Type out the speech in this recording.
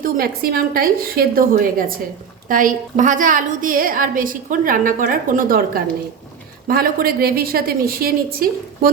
ম্যাক্সিমামটাই সেদ্ধ হয়ে গেছে, তাই ভাজা আলু দিয়ে আর বেশিক্ষণ রান্না করার কোনো দরকার নেই। ভালো করে গ্রেভির সাথে মিশিয়ে নিচ্ছি।